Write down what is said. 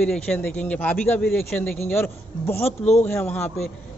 Reaction देखेंगे, भाभी का भी रिएक्शन देखेंगे और बहुत लोग हैं वहाँ पे।